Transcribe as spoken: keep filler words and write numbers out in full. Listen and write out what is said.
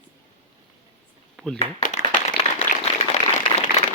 फुल द्या.